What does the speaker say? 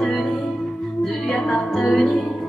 De lui appartenir.